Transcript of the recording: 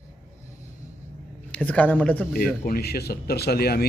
ह्याचं काय नाही म्हटलं तर 1970 साली आम्ही.